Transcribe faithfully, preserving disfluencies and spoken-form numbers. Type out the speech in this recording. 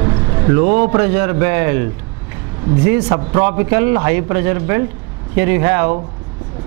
Low pressure belt. This is subtropical high pressure belt. Here you have.